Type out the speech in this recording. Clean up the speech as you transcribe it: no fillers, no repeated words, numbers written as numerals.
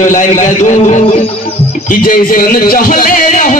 Line कह दूं कि जैसन चहले।